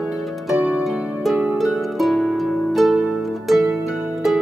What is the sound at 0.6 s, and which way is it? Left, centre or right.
Harp, centre.